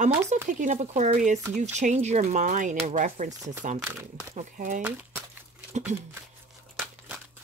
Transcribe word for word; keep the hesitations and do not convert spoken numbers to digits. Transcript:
I'm also picking up, Aquarius, you've changed your mind in reference to something, okay?